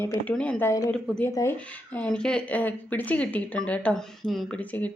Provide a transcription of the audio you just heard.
Petunia എന്തായാലും ഒരു പുതിയ തൈ എനിക്ക് പിടിച്ച് കിട്ടിയിട്ടുണ്ട് കേട്ടോ. പിടിച്ച്.